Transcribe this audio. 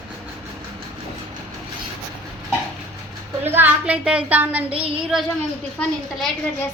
ఫుల్గా ఆకలి అయితే అవుతా ఉందండి. ఈ రోజు మేము టిఫిన్ ఇంత లేట్గా.